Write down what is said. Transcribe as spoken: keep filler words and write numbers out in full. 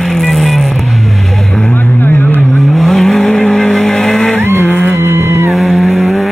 Macchina che non.